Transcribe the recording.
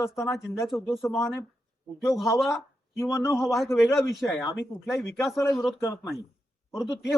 असताना जिंदालच्या उद्योग समूहाने उद्योग व्हावा किंवा न व्हावा हा एक वेगळा विषय आहे. आम्ही कुठल्याही विकासाला विरोध करत नाही, परंतु ते.